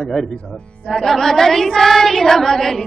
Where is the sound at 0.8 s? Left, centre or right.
Centre.